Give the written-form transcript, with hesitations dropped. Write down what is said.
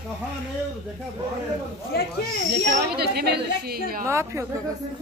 Zeki abi de temel şey ya. Ne yapıyor kakası?